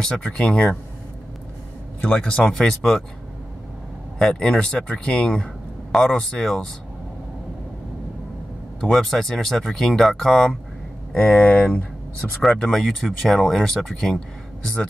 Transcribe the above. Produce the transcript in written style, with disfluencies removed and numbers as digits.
Interceptor King here. You can like us on Facebook at Interceptor King Auto Sales. The website's interceptorking.com, and subscribe to my YouTube channel, Interceptor King. This is a